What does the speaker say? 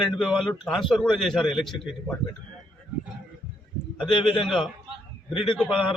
వాళ్ళు ట్రాన్స్ఫర్ కూడా చేశారు ఎలక్ట్రిసిటీ డిపార్ట్మెంట్. అదేవిధంగా గ్రిడ్కు 16.